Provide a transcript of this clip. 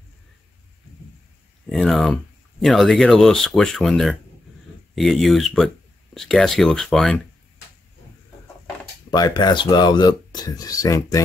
And you know, they get a little squished when they get used, but this gasket looks fine. Bypass valve, the same thing.